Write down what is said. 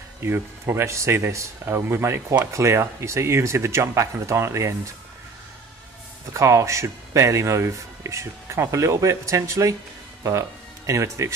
You probably actually see this. We've made it quite clear. You even see the jump back and the dyno at the end. The car should barely move. It should come up a little bit potentially, but anywhere to the